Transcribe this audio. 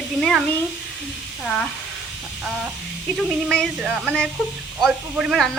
দিনে আমি কিছু মিনিমাইজ, মানে খুব অল্প পরিমাণ রান্না।